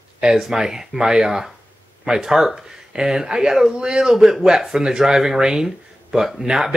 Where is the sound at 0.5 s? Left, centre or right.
Centre.